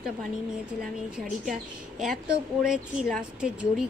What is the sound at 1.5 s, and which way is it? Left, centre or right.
Speech, centre.